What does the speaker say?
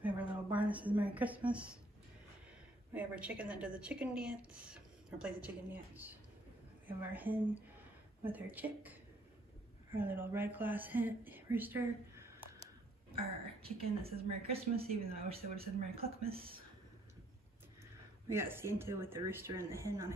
We have our little barn that says Merry Christmas. We have our chicken that does a chicken dance, or plays a chicken dance. We have our hen with her chick, our little red glass hen rooster, our chicken that says Merry Christmas, even though I wish they would have said Merry Cluckmas. We got Santa with the rooster and the hen on